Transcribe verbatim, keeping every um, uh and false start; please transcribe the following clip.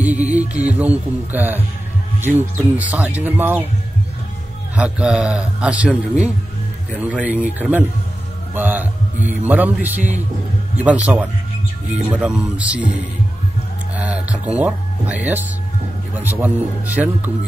I ki long kum ka jing pen sa jing mau haka ASEAN jungi den rei ngi kermen ba i madam D C Iban Sawan i madam C uh, Kharkongor I S Iban Sawan Shen kum.